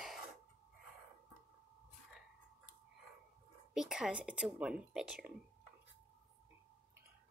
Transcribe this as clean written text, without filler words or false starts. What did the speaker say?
Because it's a one bedroom.